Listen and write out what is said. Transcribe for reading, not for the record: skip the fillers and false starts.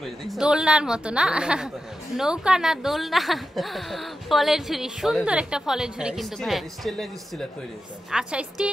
দোলনার মতো না, নৌকা না দোলনা, ফলের ঝুড়ি, সুন্দর একটা ফলের ঝুড়ি কিন্তু ভাই। স্টেনলেস স্টিলের তৈরি। আচ্ছা।